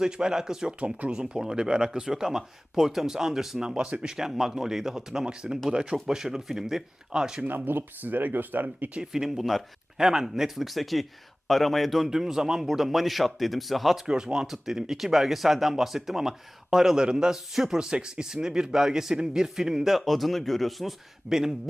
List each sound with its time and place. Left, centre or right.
0.0 s speech: centre
0.9 s speech: right
1.2 s speech: centre
7.4 s speech: right
9.0 s speech: centre
10.0 s speech: centre
12.0 s speech: centre
14.0 s speech: centre
14.4 s speech: centre
21.2 s speech: centre